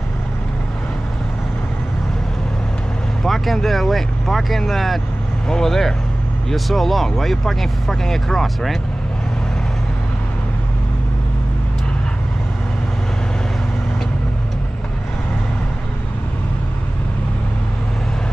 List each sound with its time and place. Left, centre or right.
3.3 s speech: centre